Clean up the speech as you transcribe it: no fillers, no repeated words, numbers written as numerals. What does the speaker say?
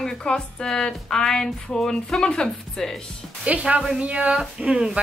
Gekostet 1,55 Pfund. Ich habe mir,